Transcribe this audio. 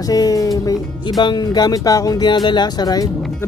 Kasi may ibang gamit pa akong dinadala sa ride.